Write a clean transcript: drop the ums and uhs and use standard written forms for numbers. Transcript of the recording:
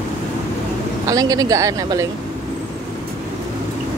Paling kene gak enak paling.